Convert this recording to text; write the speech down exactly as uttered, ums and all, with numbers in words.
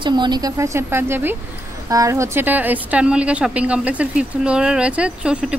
Monika fashion panjabi. আর হচ্ছে এটা eastern Mallika shopping কমপ্লেক্সের ফিফথ ফ্লোরে রয়েছে, চৌষট্টি।